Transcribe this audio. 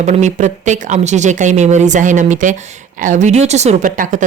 पण मी प्रत्येक आमची जे काही मेमरीज आहे ना, मी ते व्हिडिओच्या स्वरूपात टाकत.